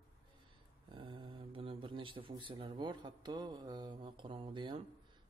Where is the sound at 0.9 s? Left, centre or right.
Centre.